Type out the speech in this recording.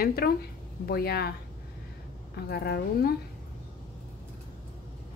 Dentro voy a agarrar uno.